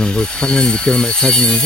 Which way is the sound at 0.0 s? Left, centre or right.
Centre.